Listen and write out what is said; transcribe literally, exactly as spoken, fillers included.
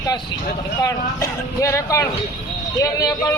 એકાસી, એકાણું, તેર એકાણું, તેર ને એકાણું.